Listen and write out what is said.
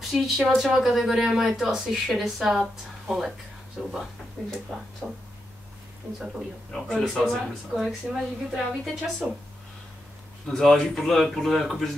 Napříč těma třema kategoriemi je to asi 60 holek zhruba, bych řekla, co? Něco takového. Jo, 60, 70. Kolik s těma žigy trávíte času? No, záleží podle jakoby.